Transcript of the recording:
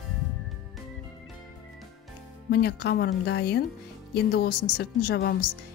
Міне, қамырым дайын. Енді осының сыртын жабамыз.